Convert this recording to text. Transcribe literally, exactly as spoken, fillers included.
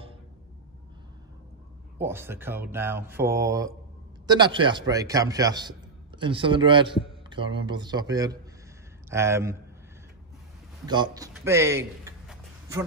What's the code now for the naturally aspirated camshafts in cylinder head? Can't remember off the top of my head. Um, got big front